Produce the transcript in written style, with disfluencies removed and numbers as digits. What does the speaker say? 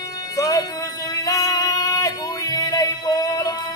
சொகுசுள்ளாய் குயிலை போலும்.